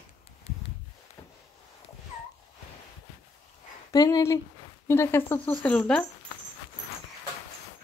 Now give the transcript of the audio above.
Ven, Eli, mira acá está tu celular.